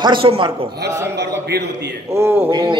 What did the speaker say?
हर सोमवार को? हर सोमवार को भीड़ होती है। ओहो।